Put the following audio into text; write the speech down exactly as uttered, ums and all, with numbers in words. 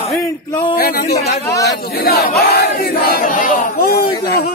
इंकलाब जिंदाबाद। जिंदाबाद।